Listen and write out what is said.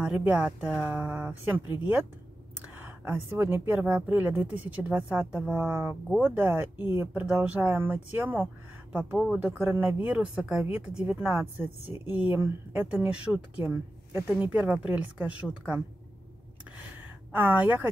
Ребята, всем привет! Сегодня 1 апреля 2020 года, и продолжаем мы тему по поводу коронавируса COVID-19. И это не шутки, это не первоапрельская шутка. Я